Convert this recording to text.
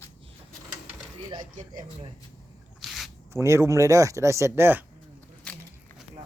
นี่ได้ 7M เลย พรุ่งนี้รุมเลยเด้อ จะได้เสร็จเด้อ